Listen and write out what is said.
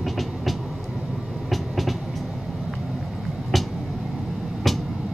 (no speech)